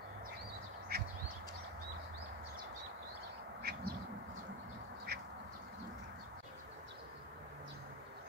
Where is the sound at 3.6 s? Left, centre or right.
Right.